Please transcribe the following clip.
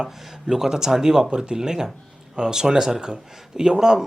लोक आता चांदी वापरतील नाही का, सोन्यासारखं. एवढा.